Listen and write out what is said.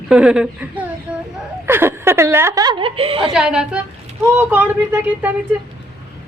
لے۔ اچھا، ایہہ دس، اوہ کون پھردا کھیتاں وچ؟